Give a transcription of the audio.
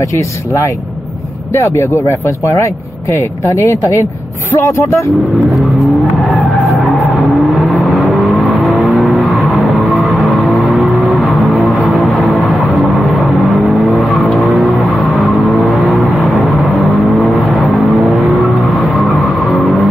Actually slide. That'll be a good reference point, right? Okay, turn in, turn in, floor throttle.